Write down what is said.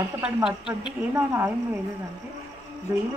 మడత పడితే ఏ నాన్న ఆయమ్మ వేయలేదంటే.